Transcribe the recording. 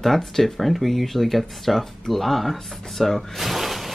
That's different. We usually get stuff last, so.